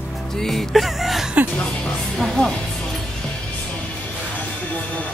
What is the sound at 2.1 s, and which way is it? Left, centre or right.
Speech, centre.